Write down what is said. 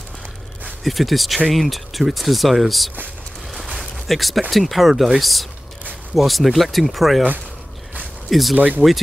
if it is chained to its desires. Expecting paradise whilst neglecting prayer is like waiting.